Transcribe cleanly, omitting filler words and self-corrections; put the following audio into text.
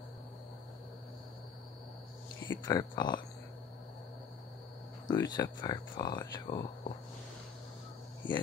Hey, Furpot. Who's a Furpot? Oh, yes.